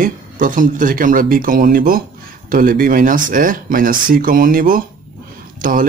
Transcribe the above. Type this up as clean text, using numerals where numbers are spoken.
প্রথম থেকে আমরা বি কমন নিব, তাহলে b minus a minus c common নিব, তাহলে।